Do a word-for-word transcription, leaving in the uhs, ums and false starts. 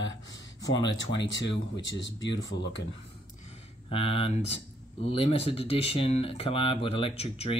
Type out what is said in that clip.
Formula twenty-two, which is beautiful looking. And limited edition collab with Electric Dream.